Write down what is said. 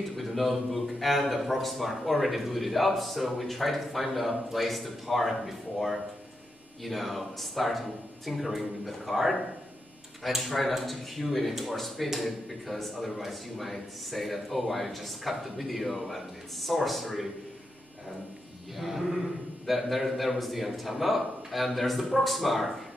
With a notebook and the Proxmark already booted up, so we try to find a place to park before, you know, starting tinkering with the card. I try not to cue in it or spin it, because otherwise you might say that, oh, I just cut the video and it's sorcery. And yeah, there was the antenna, and there's the Proxmark.